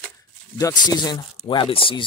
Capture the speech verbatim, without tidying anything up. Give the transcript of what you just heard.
Duck season, wabbit season.